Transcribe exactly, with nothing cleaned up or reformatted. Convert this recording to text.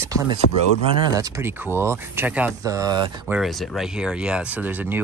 Plymouth Roadrunner, that's pretty cool. Check out the, where is it? Right here. Yeah, so there's a new